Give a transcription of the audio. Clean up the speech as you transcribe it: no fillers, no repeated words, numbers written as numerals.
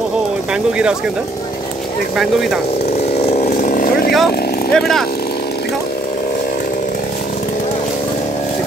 ओहो, मैंगो गिरा उसके अंदर, एक मैंगो भी था। छोड़ो दिखाओ, ए बेटा दिखाओ।